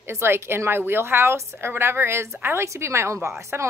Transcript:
is like in my wheelhouse or whatever is I like to be my own boss. I don't